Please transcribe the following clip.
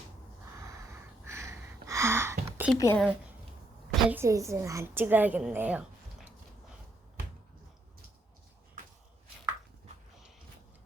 TV는 텔레비전 안 찍어야겠네요.